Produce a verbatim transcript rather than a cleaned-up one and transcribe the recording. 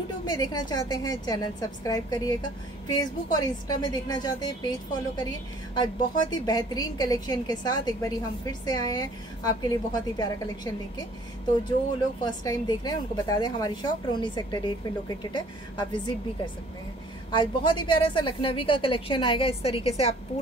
YouTube में देखना चाहते हैं चैनल सब्सक्राइब करिएगा, फेसबुक और इंस्टा में देखना चाहते हैं पेज फॉलो करिए। आज बहुत ही बेहतरीन कलेक्शन के साथ एक बारी हम फिर से आए हैं आपके लिए बहुत ही प्यारा कलेक्शन लेके। तो जो लोग फर्स्ट टाइम देख रहे हैं उनको बता दें हमारी shop Rohini sector eight में लोकेटेड है, आप विजिट भी कर सकते हैं। आज बहुत ही प्यारा सा लखनवी का कलेक्शन आएगा। इस तरीके से आप पूरा।